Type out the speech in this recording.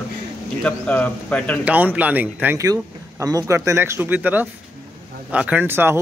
इनका pattern town planning. Thank you. हम move करते हैं नेक्स्ट ग्रुप की तरफ। अखंड साहू।